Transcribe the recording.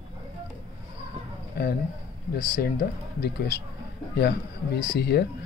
and just send the request. Yeah, we see here.